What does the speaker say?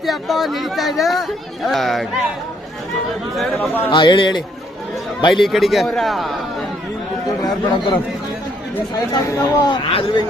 ಹಬ್ಬ ನಡೀತಾ ಇದೆ. ಹಾ, ಹೇಳಿ ಹೇಳಿ, ಬೈಲಿ ಈ ಕಡೆಗೆ.